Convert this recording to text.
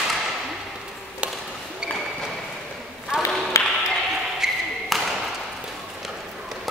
Ah oui.